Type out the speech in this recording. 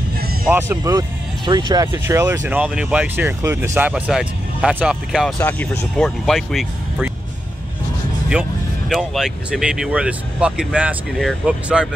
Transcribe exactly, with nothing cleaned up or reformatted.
Awesome booth, three tractor trailers and all the new bikes here, including the side-by-sides. Hats off to Kawasaki for supporting Bike Week. For you don't, don't like is they made me wear this fucking mask in here. Whoops, sorry for